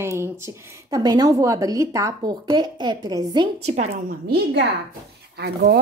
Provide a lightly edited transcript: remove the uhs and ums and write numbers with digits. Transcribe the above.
Gente, também não vou abrir, tá? Porque é presente para uma amiga. Agora.